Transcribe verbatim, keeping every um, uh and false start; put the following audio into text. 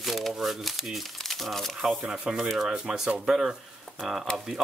Go over it and see uh, how can I familiarize myself better uh, of the